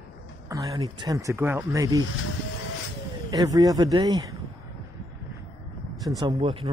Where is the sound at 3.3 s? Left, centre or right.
Centre.